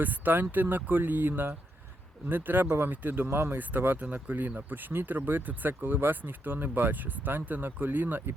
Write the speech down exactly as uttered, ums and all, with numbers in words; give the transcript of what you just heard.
Станьте на коліна. Не треба вам йти до мами і ставати на коліна. Почніть робити це, коли вас ніхто не бачить. Станьте на коліна і